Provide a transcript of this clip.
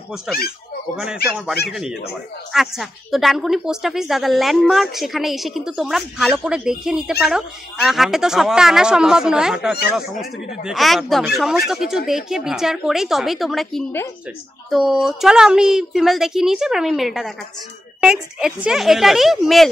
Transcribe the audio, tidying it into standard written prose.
Post office, ওখানে এসে আমার বাড়ি থেকে নিয়ে যেতে পারে। আচ্ছা, তো ডানকুনি পোস্ট অফিস দাদা ল্যান্ডমার্ক, সেখানে এসে কিন্তু তোমরা ভালো করে দেখে নিতে পারো। হাটে তো সবটা আনা সম্ভব নয়, হাঁটা চলা সমস্ত কিছু দেখে একদম সমস্ত কিছু দেখে বিচার করেই তবেই তোমরা কিনবে। তো চলো আমি ফিমেল দেখিয়ে নিয়েছি, এবার আমি মেলটা দেখাচ্ছি। নেক্সট হচ্ছে এটারই মেল।